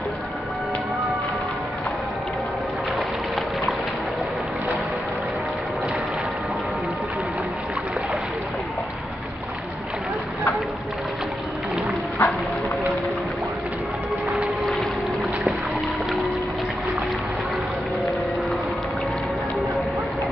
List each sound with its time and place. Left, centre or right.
12.2 s music: left
14.6 s boat: centre